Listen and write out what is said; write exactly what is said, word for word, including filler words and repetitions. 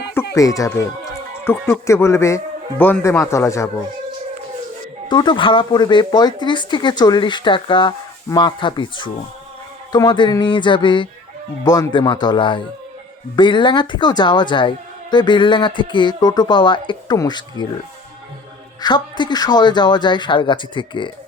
টুকটুক পেয়ে যাবে। টুকটুককে বলবে বন্দে মাতলা যাব। টোটো ভাড়া পড়বে পঁয়ত্রিশ থেকে চল্লিশ টাকা মাথা পিছু। তোমাদের নিয়ে যাবে বন্দে মাতলায়। বেলডাঙা থেকেও যাওয়া যায়, তবে বেলডাঙা থেকে টোটো পাওয়া একটু মুশকিল। সব থেকে সহজে যাওয়া যায় সারগাছি থেকে।